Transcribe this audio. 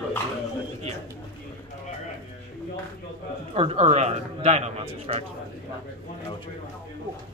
Yeah. Or Dino monsters, correct?